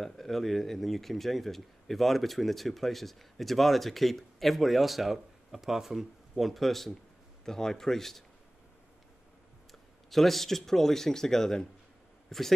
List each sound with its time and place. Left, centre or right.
0.0 s a man's voice: centre
9.7 s speech: centre